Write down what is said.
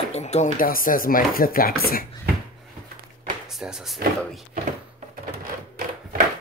I'm going downstairs with my flip-flops. Stairs are slippery.